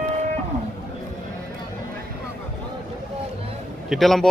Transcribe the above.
கிட்டெல்லாம்.